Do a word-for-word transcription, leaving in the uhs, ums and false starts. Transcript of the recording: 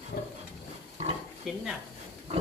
Chín nè.